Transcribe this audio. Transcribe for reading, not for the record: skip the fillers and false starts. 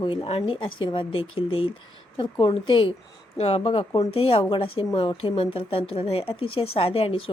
होईल आणि आशीर्वाद देखील देईल. तर बघा, कोणतेही अवघड असे मोठे मंत्रतंत्र नाही, अतिशय साधे आणि